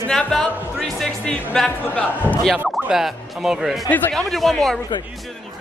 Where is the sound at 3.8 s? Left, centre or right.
Left.